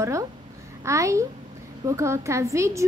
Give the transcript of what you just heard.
Aí, vou colocar vídeo.